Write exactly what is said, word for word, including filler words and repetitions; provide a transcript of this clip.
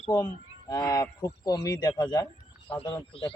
কম, আহ, খুব কমই দেখা যায় সাধারণত দেখা।